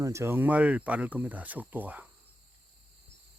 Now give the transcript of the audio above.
정말 빠를 겁니다. 속도가.